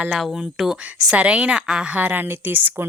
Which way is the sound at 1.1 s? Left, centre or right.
Centre.